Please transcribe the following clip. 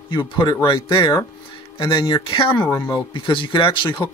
You would put it right there. And then your camera remote, because you could actually hook